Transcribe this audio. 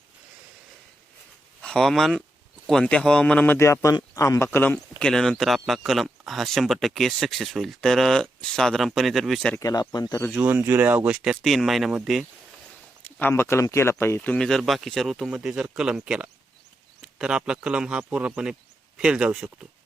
हवामान, कोणत्या हवामानामध्ये आपण आंबा कलम केल्यानंतर आपला कलम हा 100% सक्सेस होईल? तर साधारणपणे जर विचार केला आपण तर जून, जुलै, ऑगस्ट या 3 महिन्यामध्ये आंबा कलम केला पाहिजे. तुम्ही जर बाकीच्या ऋतूमध्ये जर कलम केला तर आपला कलम हा पूर्णपणे फेल जाऊ शकतो.